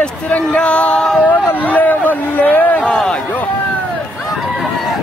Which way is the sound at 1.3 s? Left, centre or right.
Left.